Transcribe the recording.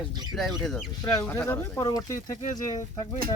প্রায় উঠে যাবে, প্রায় উঠে যাবে। পরবর্তী থেকে যে থাকবে এটা।